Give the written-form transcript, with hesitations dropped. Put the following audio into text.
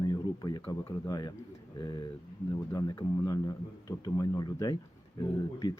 Групи, яка викрадає дане комунальне, тобто майно людей під.